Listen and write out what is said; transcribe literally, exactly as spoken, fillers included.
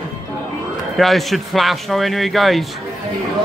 Yeah, this should flash now anyway, guys.